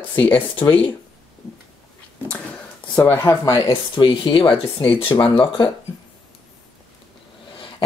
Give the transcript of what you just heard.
S3. So I have my S3 here, I just need to unlock it.